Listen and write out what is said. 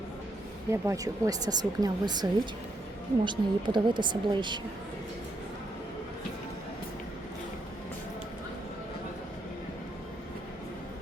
Я бачу, ось ця сукня висить, можна її подивитися ближче.